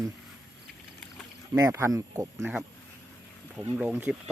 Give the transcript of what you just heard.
แม่พันธุ์กบนะครับ ผมลงคลิป